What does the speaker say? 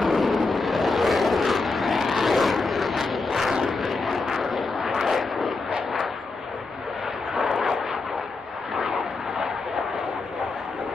(no speech)